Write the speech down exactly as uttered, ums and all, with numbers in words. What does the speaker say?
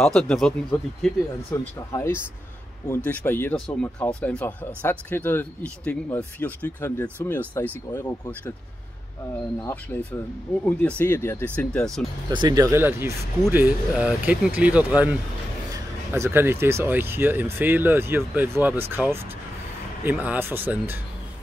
Wartet, dann wird, wird die Kette ansonsten heiß. Und das ist bei jeder so, man kauft einfach Ersatzkette. Ich denke mal, vier Stück haben jetzt zu mir, das dreißig Euro kostet, äh, Nachschleife. Und ihr seht ja, das sind ja so, da sind ja relativ gute äh, Kettenglieder dran. Also kann ich das euch hier empfehlen. Hier, bei wo habe ich es gekauft, im A-Versand.